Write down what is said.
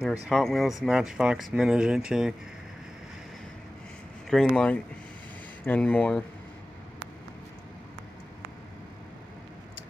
There's Hot Wheels, Matchbox, Mini GT, Greenlight, and more.